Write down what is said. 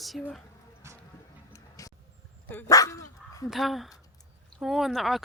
Красиво. Ты увидела? Да. Вон, а.